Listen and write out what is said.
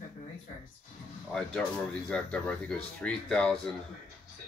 I don't remember the exact number. I think it was 3,000.